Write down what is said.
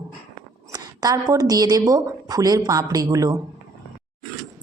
তারপর দিয়ে দেব ফুলের পাপড়িগুলো।